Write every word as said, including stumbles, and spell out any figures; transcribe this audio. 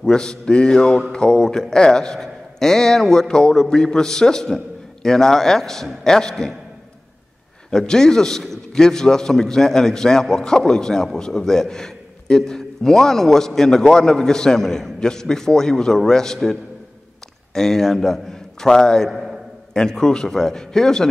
We're still told to ask, and we're told to be persistent in our asking. Now, Jesus gives us some exa- an example, a couple of examples of that. It, one was in the Garden of Gethsemane, just before he was arrested and uh, tried and crucified. Here's an